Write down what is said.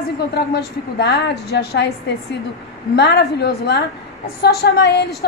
Encontrar alguma dificuldade de achar esse tecido maravilhoso lá, é só chamar eles.